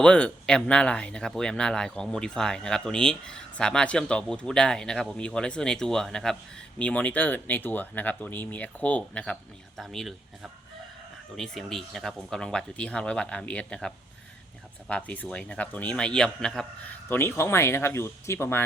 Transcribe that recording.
Power Amp หน้าลายนะครับ Power Amp หน้าลายของ Modify นะครับตัวนี้สามารถเชื่อมต่อบลูทูธได้นะครับผมมี Equalizer ในตัวนะครับมีมอนิเตอร์ในตัวนะครับตัวนี้มี Echo นะครับนี่ครับตามนี้เลยนะครับ ตัวนี้เสียงดีนะครับผมกำลังวัตต์อยู่ที่ 500 วัตต์ RMS นะครับ นะครับสภาพสวยๆนะครับตัวนี้ใหม่เอี่ยมนะครับตัวนี้ของใหม่นะครับอยู่ที่ประมาณ